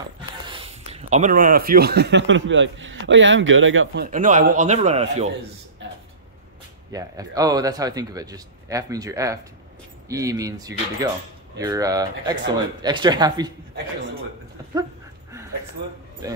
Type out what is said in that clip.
I'm going to run out of fuel. I'm going to be like, oh yeah, I'm good. I got plenty. Oh, no, I won't. I'll never run out of fuel. F is F. Yeah. F. Oh, that's how I think of it. Just F means you're effed. E means you're good to go. You're excellent. Extra happy. Excellent. Excellent.